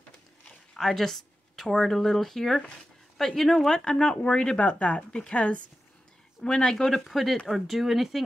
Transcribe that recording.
I just tore it a little here. But you know what? I'm not worried about that because when I go to put it or do anything,